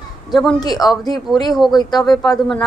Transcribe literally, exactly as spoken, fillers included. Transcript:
जब उनकी अवधि पूरी हो गई तब वे पद्मनाभ।